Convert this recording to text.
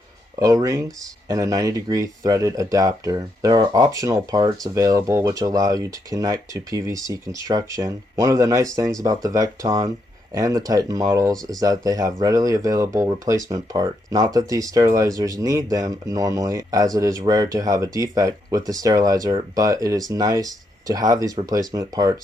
O-rings, and a 90-degree threaded adapter. There are optional parts available which allow you to connect to PVC construction. One of the nice things about the Vecton and the Titan models is that they have readily available replacement parts. Not that these sterilizers need them normally, as it is rare to have a defect with the sterilizer, but it is nice to have these replacement parts.